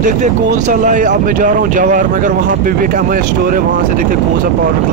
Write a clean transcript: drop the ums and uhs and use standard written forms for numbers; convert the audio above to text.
देखते हैं कौन सा लाए। अब मैं जा रहा हूँ जवाहर नगर, वहाँ पे भी एक MI store है, वहाँ से देखते हैं कौन सा पावर बैंक।